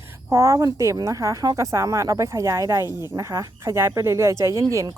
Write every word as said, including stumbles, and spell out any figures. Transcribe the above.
พอเพิ่นเต็มนะคะเราก็สามารถเอาไปขยายได้อีกนะคะ ขยายไปเรื่อยๆใจเย็นๆ